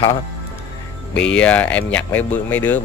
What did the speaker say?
Đó. Bị em nhặt mấy đứa.